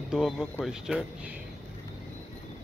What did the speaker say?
Dover Christchurch.